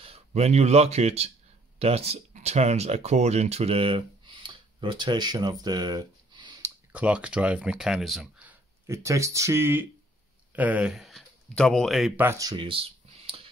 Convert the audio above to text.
When you lock it, that turns according to the rotation of the clock drive mechanism. It takes three AA batteries.